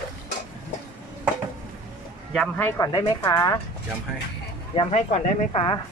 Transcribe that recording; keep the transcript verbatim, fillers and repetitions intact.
ยำให้ก่อนได้ไหมคะ ยำให้ ยำให้ก่อนได้ไหมคะ